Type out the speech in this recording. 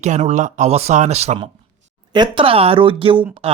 ാനുള്ള അവസാന ശ്രമം. എത്ര ആരോഗ്യവും.